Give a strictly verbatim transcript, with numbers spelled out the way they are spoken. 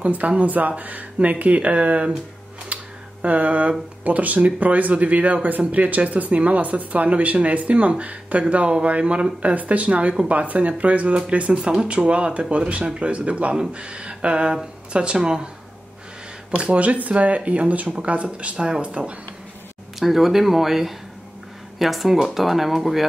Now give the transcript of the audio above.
Konstantno za neki e, e, potrošeni proizvodi video koji sam prije često snimala, sad stvarno više ne snimam, tako da ovaj, moram steći naviku bacanja proizvoda, prije sam stalno čuvala te potrošene proizvode, uglavnom. E, sad ćemo posložiti sve i onda ćemo pokazati šta je ostalo. Ljudi moji, ja sam gotova, ne mogu vjerovati.